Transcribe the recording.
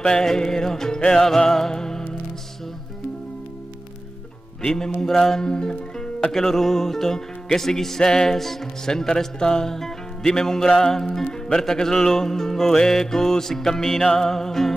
Pèira e avança. Dime, mon grand, aquela rota que seguissètz sens t'arrestar. Dime, mon grand, vertat qu'es longa e cossí camina?